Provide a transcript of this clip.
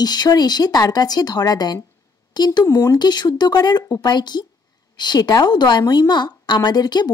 ঈশ্বর এসে তার কাছে ধরা দেন, কিন্তু মনকে শুদ্ধ করার উপায় কি, সেটাও দয়াময়ী মা আমাদেরকে।